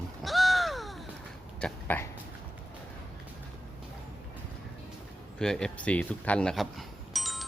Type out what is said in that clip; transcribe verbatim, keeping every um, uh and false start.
จัดไป เพื่อ เอฟ ซี ทุกท่านนะครับ